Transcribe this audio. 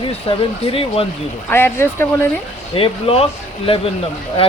7310। আর অ্যাড্রেসটা বলে দিন। A block 11 number.